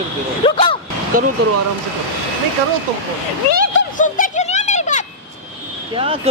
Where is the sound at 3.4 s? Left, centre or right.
Right.